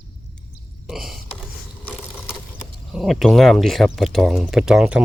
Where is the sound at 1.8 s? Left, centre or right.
Centre.